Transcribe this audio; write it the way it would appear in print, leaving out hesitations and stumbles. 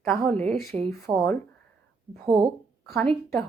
তাহলে সেই ফল ভোগ খানিকটা।